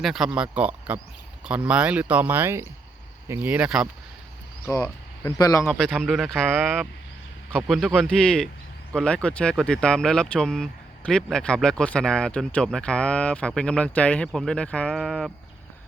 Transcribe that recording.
นะครับมาเกาะกับขอนไม้หรือตอไม้ อย่างนี้นะครับ ก็เพื่อนๆลองเอาไปทำดูนะครับ ขอบคุณทุกคนที่กดไลค์กดแชร์กดติดตามและรับชมคลิปนะครับ และโฆษณาจนจบนะครับ ฝากเป็นกำลังใจให้ผมด้วยนะครับ